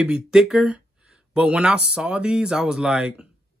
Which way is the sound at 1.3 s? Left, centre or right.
Right.